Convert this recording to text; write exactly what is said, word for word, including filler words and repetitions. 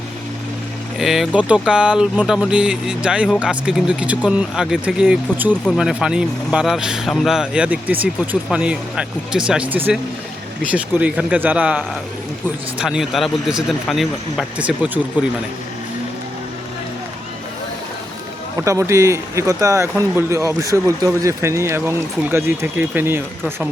গতকাল মোটামুটি যাই হোক, আজকে কিন্তু কিছুক্ষণ আগে থেকে প্রচুর পরিমাণে পানি বাড়ার আমরা ইয়া দেখতেছি, প্রচুর পানি উঠতেছে আসতেছে। বিশেষ করে এখানকার যারা স্থানীয় তারা বলতেছে যে পানি বাড়তেছে প্রচুর পরিমাণে। মোটামুটি কথা এখন বলতে অবশ্যই বলতে হবে যে ফেনী এবং ফুলগাজী থেকে ফেনী।